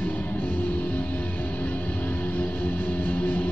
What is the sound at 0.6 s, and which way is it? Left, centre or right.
Music, left.